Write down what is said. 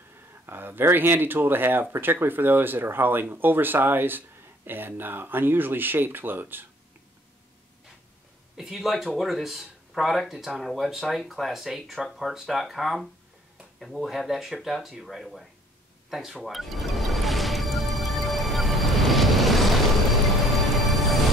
Very handy tool to have, particularly for those that are hauling oversized and unusually shaped loads. If you'd like to order this product, it's on our website, class8truckparts.com, and we'll have that shipped out to you right away. Thanks for watching.